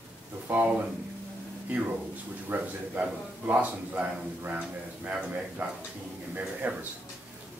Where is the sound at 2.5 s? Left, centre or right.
Right.